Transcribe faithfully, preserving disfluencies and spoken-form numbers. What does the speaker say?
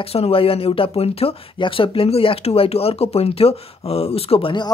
X one Y one एउटा point थियो x why प्लेनको, x two Y two अर्को point थियो उसको भने।